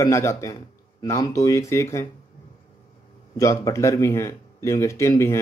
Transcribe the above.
करना चाहते हैं। नाम तो एक से एक हैं, जॉस बटलर भी हैं, लिविंगस्टन भी हैं।